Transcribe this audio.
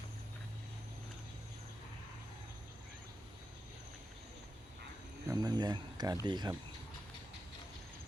ยามแลงๆ อากาศดีครับ